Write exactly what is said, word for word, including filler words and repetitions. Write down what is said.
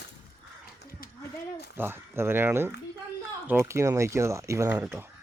ദാ ഇവനാണ് റോക്കീനെ നയിക്കുന്നതാ, ഇവനാണ് കേട്ടോ.